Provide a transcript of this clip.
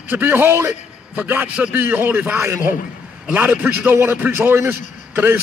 To be holy, for God said, be ye holy, for I am holy. A lot of preachers don't want to preach holiness because they